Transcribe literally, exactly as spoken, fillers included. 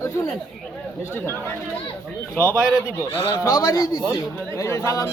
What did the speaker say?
শুনেন। সবাইরে দিব। সবারই দিচ্ছে। সালাম।